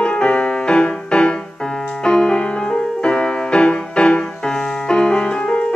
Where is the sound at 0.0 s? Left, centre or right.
Left.